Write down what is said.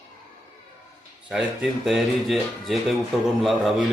शाळेतील तयारी जे जे काही उपक्रम राबविले.